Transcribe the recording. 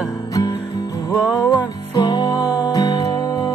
Oh, I'm falling.